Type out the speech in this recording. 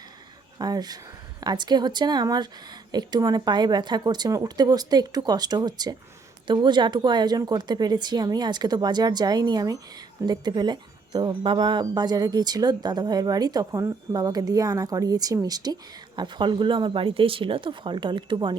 আর আজকে হচ্ছে না আমার একটু মানে পায়ে ব্যথা করছে, মানে উঠতে বসতে একটু কষ্ট হচ্ছে, তবুও যাটুকু আয়োজন করতে পেরেছি আমি। আজকে তো বাজার যাইনি আমি, দেখতে পেলে। তো বাবা বাজারে গিয়েছিল দাদাভাইয়ের বাড়ি, তখন বাবাকে দিয়ে আনা করিয়েছি মিষ্টি। আর ফলগুলো আমার বাড়িতেই ছিল, তো ফল টল একটু বানিয়ে।